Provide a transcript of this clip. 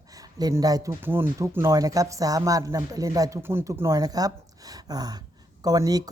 เล่นได้ทุกหุ้นทุกนอยนะครับ สามารถนำไปเล่นได้ทุกหุ้นทุกนอยนะครับ ก็วันนี้